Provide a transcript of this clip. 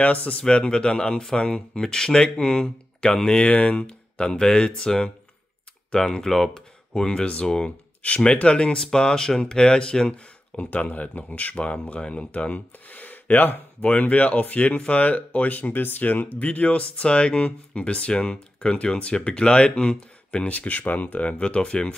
Erstes werden wir dann anfangen mit Schnecken, Garnelen, dann Wälze, dann glaub, holen wir so Schmetterlingsbarsche, ein Pärchen und dann halt noch einen Schwarm rein und dann, ja, wollen wir auf jeden Fall euch ein bisschen Videos zeigen, ein bisschen könnt ihr uns hier begleiten, bin ich gespannt, wird auf jeden